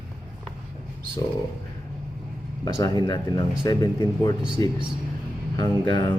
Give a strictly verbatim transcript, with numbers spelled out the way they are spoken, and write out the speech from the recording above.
So, basahin natin ng seventeen forty-six hanggang